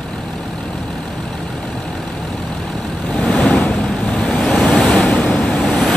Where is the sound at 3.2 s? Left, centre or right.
Centre.